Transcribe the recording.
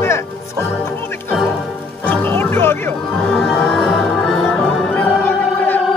ね、速攻できたぞ。ちょっと音量上げよう。音量上げて。